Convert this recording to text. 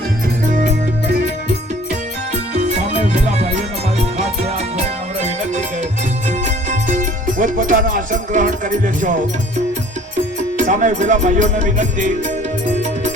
સામે ઉભેલા ભાઈઓને મારી ખાસ બે હાથ જોડી નમ્ર વિનંતી છે, પોતપોતાનું આસન ગ્રહણ કરી લેશો. સામે ઉભેલા ભાઈઓને વિનંતી.